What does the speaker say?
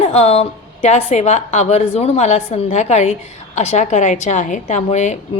त्या सेवा आवर्जून मला संध्याकाळी अशा करायच्या आहे. त्यामुळे.